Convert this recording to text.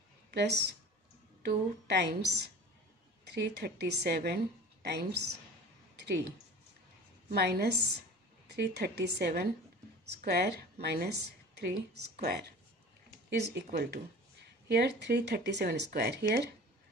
Plus 2 times 337 times 3 minus 337 square minus 3 square is equal to, here 337 square, here.